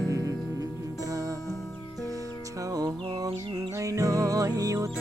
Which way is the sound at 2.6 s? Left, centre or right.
Right.